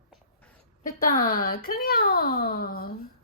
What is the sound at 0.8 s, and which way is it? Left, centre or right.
A child's voice, left.